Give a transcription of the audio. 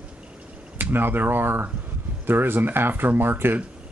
Now there is an aftermarket